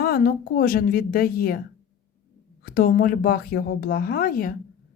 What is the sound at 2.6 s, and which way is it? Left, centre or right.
A woman's voice, left.